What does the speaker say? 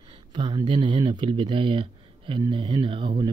فعندنا هنا في البداية ان هنا اهو.